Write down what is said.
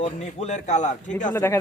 ওর নিপুলের colour, ঠিক আছে? দেখা।